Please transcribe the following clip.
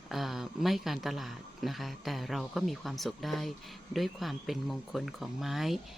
ไม่การตลาดนะคะ แต่เราก็มีความสุขได้ด้วยความเป็นมงคลของไม้